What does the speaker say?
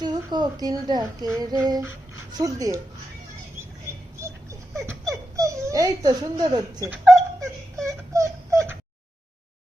কোকিল ডাকে রে, সুর দিয়ে। এই তো সুন্দর হচ্ছে।